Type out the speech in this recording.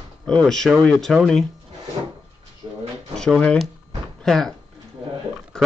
Oh, a Shohei Ohtani. Shohei.